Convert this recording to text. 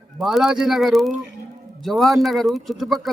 బాలాజీ నగరు, జవహర్ నగరు చుట్టుపక్కల.